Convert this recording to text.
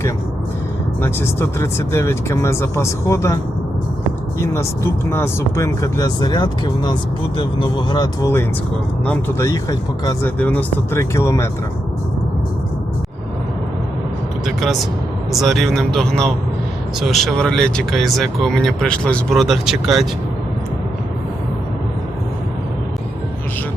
Значить, 139 км запас хода. І наступна зупинка для зарядки у нас буде в Новоград-Волинську. Нам туди їхати показує 93 км. Тут якраз за Рівнем догнав цього шевролетика, із якого мені прийшлось в Бродах чекати.